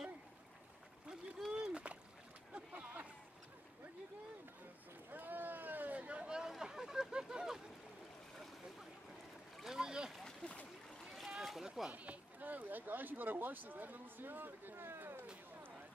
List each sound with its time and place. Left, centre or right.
1.6 s splash: right
2.5 s a sound: right
5.1 s vehicle: right; by 6.5 s centre
6.6 s a sound: centre
9.6 s boat: centre
10.2 s splash: left
11.1 s rowboat: centre
11.9 s speech: right